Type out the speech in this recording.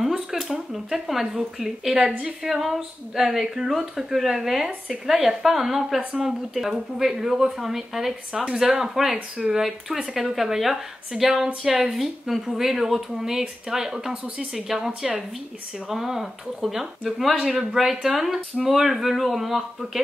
Mousqueton, donc peut-être pour mettre vos clés. Et la différence avec l'autre que j'avais, c'est que là il n'y a pas un emplacement bouteille. Vous pouvez le refermer avec ça. Si vous avez un problème avec tous les sacs à dos Cabaïa, c'est garanti à vie, donc vous pouvez le retourner, etc. Il n'y a aucun souci, c'est garanti à vie et c'est vraiment trop trop bien. Donc moi j'ai le Brighton Small Velours Noir Pocket.